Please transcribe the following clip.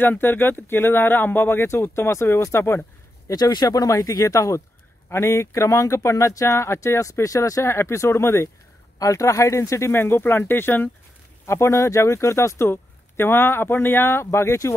अंतर्गत केलं जाणारं आंबा बागेचं उत्तम असं व्यवस्थापन याच्याविषयी आपण माहिती घेत आहोत. आणि क्रमांक 50च्या आजच्या या स्पेशल अशा एपिसोडमध्ये ultra high density mango plantation आपण ज्यावेळी करत असतो तेव्हा आपण या बागेची.